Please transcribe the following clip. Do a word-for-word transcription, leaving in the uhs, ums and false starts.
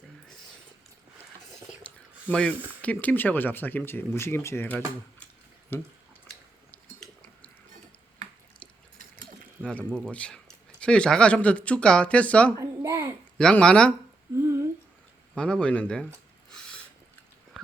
뭐, 이 김, 김치하고 잡사, 김치. 무시김치 해가지고. 응? 나도 먹어보자. 성이 자가 좀 더 줄까? 됐어? 안 돼. 양 많아? 음. 많아 보이는데.